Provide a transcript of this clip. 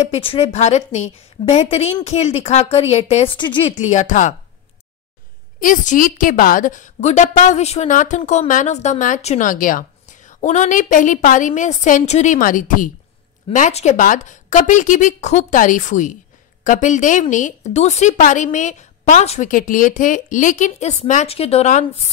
पिछड़े भारत ने बेहतरीन खेल दिखाकर यह टेस्ट जीत लिया था। इस जीत के बाद गुडप्पा विश्वनाथन को man of the match चुना गया। उन्होंने पहली पारी में सेंचुरी मारी थी। मैच के बाद कपिल की भी खूब तारीफ हुई। कपिल देव ने दूसरी पारी में 5 विकेट लिए थे, लेकिन इस मैच के दौरान।